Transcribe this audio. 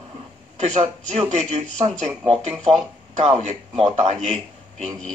其實只要記住新政莫驚慌，交易莫大意，便。